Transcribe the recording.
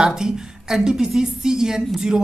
थी NTPC CEN 01।